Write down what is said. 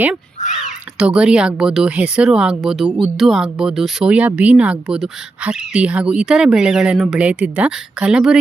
ತೊಗರಿ ಆಗ್ಬೋದು, ಹೆಸರು ಆಗ್ಬೋದು, ಉದ್ದು ಆಗ್ಬೋದು, ಸೋಯಾಬೀನ್ ಆಗ್ಬೋದು, ಹತ್ತಿ ಹಾಗೂ ಇತರೆ ಬೆಳೆಗಳನ್ನು ಬೆಳೆಯುತ್ತಿದ್ದ ಕಲಬುರಗಿ.